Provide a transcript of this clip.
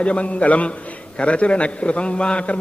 మంగళం. కరచరణకృతం వా.